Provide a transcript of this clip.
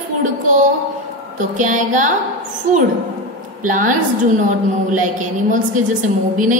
Food को, तो क्या आएगा? Food. Plants do not move like animals के जैसे मूव भी नहीं।